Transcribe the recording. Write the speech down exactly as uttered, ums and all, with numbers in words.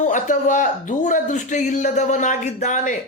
ಅಥವಾ ದೂರದೃಷ್ಟಿಯಿಲ್ಲದವನಾಗಿದ್ದಾನೆ.